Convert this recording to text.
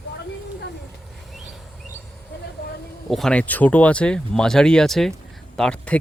ওখানে ছোট আছে, মাঝারি আছে, তার থেকে।